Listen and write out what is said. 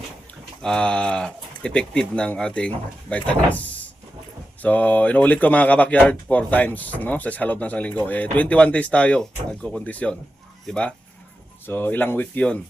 effective ng ating vitamins. So, inuulit ko, mga kabakyard, 4 times, no, sa loob ng isang linggo. Eh, 21 days tayo nagkukondisyon, di ba? So, ilang week 'yon.